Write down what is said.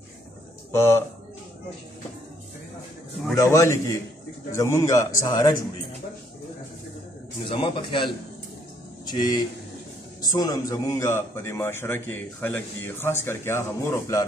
په بوډاوالي کې زمونږ سهاره جوړیږي. نو زما په خیال چې څونه هم زمونږ په دې معاشره کې خلک دي، خاص کر کې هغه مور او پلار.